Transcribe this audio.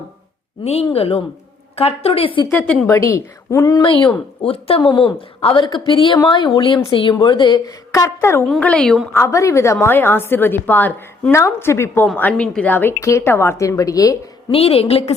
நீங்களும் கர்த்தருடைய சித்தத்தின்படி உண்மையும் உத்தமமும் அவருக்கு பிரியமாய் ஊழியம் செய்யும் பொழுது கர்த்தர் உங்களையும் அபரிவிதமாய் ஆசீர்வதிப்பார். நாம் ஜெபிப்போம். அன்பின் பிதாவை, கேட்ட வார்த்தையின்படியே நீர் எங்களுக்கு